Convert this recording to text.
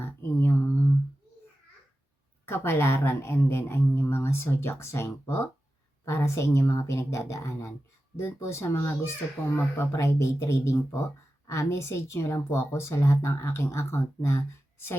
Inyong kapalaran and then ang inyong mga zodiac sign po para sa inyong mga pinagdadaanan. Doon po sa mga gusto pong magpa-private reading po, message nyo lang po ako sa lahat ng aking account na sa